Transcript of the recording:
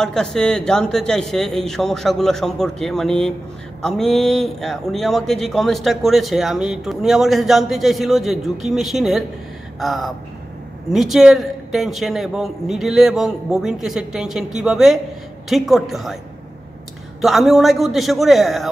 কাছে জানতে চাইছে এই সমস্যাগুলো সম্পর্কে। মানে উনি আমাকে যে কমেন্টসটা করেছে, উনি আমার কাছে জানতে চাইছিল যে জুকি মেশিনের নিচের টেনশন এবং নিডলে এবং ববিন কেসের টেনশন কিভাবে ঠিক করতে হয়। তো আমি ওনাকে উদ্দেশ্য করে